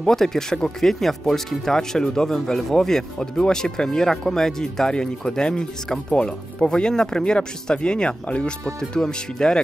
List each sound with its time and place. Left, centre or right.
0.0 s speech: centre